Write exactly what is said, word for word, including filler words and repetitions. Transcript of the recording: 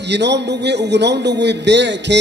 Yinom duwi ugunom duwi be.